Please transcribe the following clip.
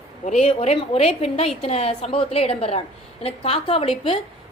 ஒரே ஒரே ஒரே பெண் தான் இத்தனை சம்பவத்தில் இடம்பெறாங்க. எனக்கு காக்கா வலிப்பு.